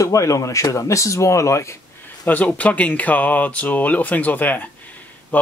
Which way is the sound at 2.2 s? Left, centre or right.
Left.